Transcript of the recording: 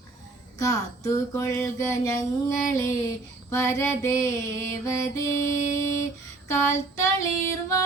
കാത്തുകൊള്ളുക ഞങ്ങളെ പരദേവതേ, കാൽത്തളിർ.